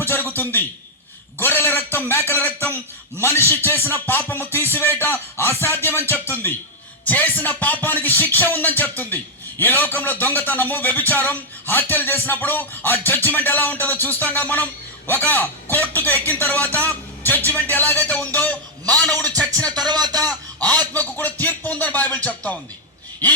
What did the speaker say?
జరుగుతుంది. గొర్రెల రక్తం, మేకల రక్తం మనిషి చేసిన పాపము తీసివేయట అసాధ్యమని చెప్తుంది. చేసిన పాపానికి శిక్ష ఉందని చెప్తుంది. ఈ లోకంలో దొంగతనము, వ్యభిచారం, హత్యలు చేసినప్పుడు ఆ జడ్జిమెంట్ ఎలా ఉంటుందో చూస్తాం కదా మనం. ఒక కోర్టుకు ఎక్కిన తర్వాత జడ్జిమెంట్ ఎలాగైతే ఉందో, మానవుడు చచ్చిన తర్వాత ఆత్మకు కూడా తీర్పు ఉందని బైబిల్ చెప్తా ఉంది. ఈ